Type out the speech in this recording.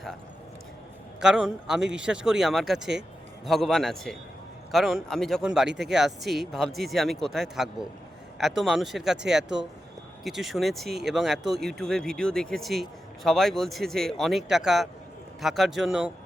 কারণ আমি বিশ্বাস করি আমার কাছে ভগবান আছে। কারণ আমি যখন বাড়ি থেকে আসছি ভাবছি যে আমি কোথায় থাকবো। এত মানুষের কাছে এত কিছু শুনেছি এবং এত ইউটিউবে ভিডিও দেখেছি, সবাই বলছে যে অনেক টাকা থাকার জন্য।